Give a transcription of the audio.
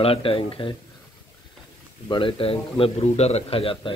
बड़ा टैंक है, बड़े टैंक में ब्रूडर रखा जाता है।